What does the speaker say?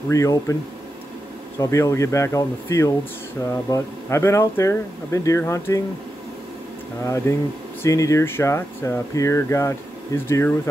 Reopen, so I'll be able to get back out in the fields. But I've been out there. I've been deer hunting. Didn't see any deer shot. Pierre got his deer with.